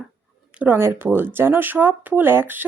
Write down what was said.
রঙের ফুল, যেন সব ফুল একসাথে।